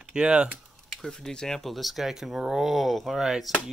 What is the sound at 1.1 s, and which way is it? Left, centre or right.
Speech, centre.